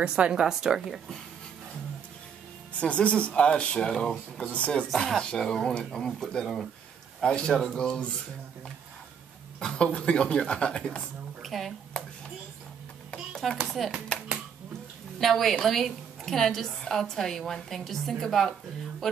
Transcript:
Sliding glass door here. Since this is eyeshadow, because it says eyeshadow, I'm gonna put that on. Eyeshadow goes hopefully on your eyes. Okay. Tonka, sit. Now wait, let me, can I just, I'll tell you one thing. Just think about what